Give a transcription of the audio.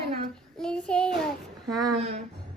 হ্যাঁ।